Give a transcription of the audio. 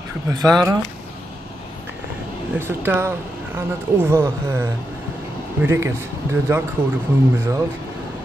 Mijn vader is totaal aan het over, weet ik het, de dakgoot of noemen ze dat.